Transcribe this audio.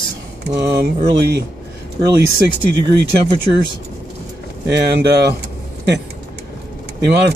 Early 60-degree temperatures, and the amount of